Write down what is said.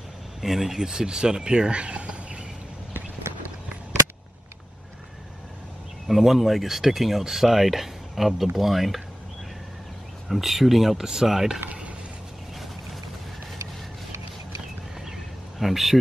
And as you can see the setup here, and the one leg is sticking outside of the blind. I'm shooting out the side. I'm shooting.